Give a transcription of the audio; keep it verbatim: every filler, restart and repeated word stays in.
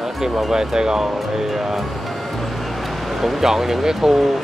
Khi mà về Sài Gòn thì cũng chọn những cái khu.